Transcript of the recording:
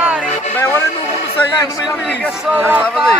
Bem, agora não comecei no meio do início. Já estava aí.